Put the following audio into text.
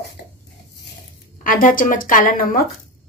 आधा चम्मच काला नमक।